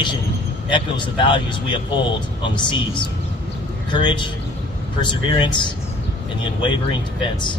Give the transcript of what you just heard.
Echoes the values we uphold on the seas: courage, perseverance, and the unwavering defense.